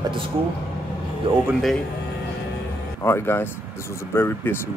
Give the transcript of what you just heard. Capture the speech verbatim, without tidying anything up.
At the school, the open day. Alright guys, this was a very busy.